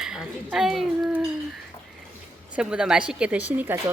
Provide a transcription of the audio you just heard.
아이고. 전부 다 맛있게 드시니까.